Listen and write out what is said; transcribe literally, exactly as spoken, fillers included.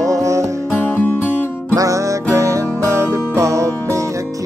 My grandmother bought me a